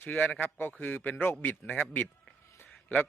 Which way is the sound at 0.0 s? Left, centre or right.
Left.